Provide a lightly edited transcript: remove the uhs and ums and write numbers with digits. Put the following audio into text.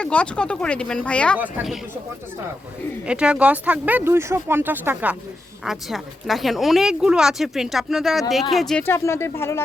গজ কত করে দিবেন ভাইয়া? গজ থাকবে 250 টাকা করে। এটা গজ থাকবে 250 টাকা। আচ্ছা দেখেন অনেকগুলো আছে প্রিন্ট, আপনারা দেখে যেটা আপনাদের ভালো লাগে।